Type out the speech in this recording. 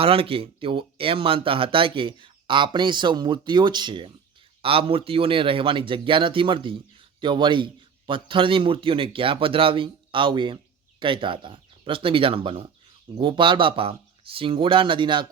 કારણ કે તેઓ એમ માનતા હતા કે આપણે સૌ મૂર્તિઓ છીએ. આ મૂર્તિઓને રહેવાની જગ્યા નથી મળતી, તેઓ વળી પથ્થરની મૂર્તિઓને ક્યાં પધરાવી? આવું એ કહેતા હતા. પ્રશ્ન બીજા નંબરનો, ગોપાલ બાપા સિંગોડા નદીના